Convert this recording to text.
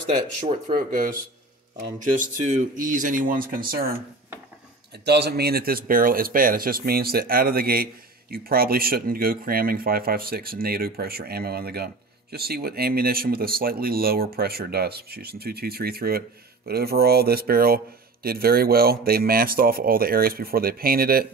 That short throat goes, just to ease anyone's concern, it doesn't mean that this barrel is bad. It just means that out of the gate, you probably shouldn't go cramming 5.56 NATO pressure ammo on the gun. Just see what ammunition with a slightly lower pressure does. Shoot some 223 through it. But overall, this barrel did very well. They masked off all the areas before they painted it.